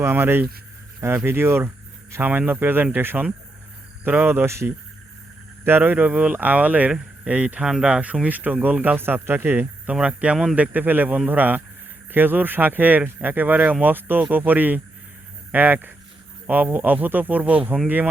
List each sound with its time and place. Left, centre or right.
0.0 s speech: right
2.5 s speech: right
4.4 s speech: right
5.6 s speech: right; by 8.0 s centre
8.0 s speech: right
9.8 s speech: centre